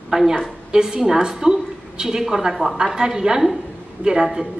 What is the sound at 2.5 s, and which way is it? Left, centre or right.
Speech, centre.